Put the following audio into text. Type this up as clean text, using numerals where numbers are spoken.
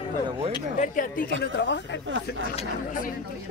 Pero bueno. Verte a ti que no trabajas.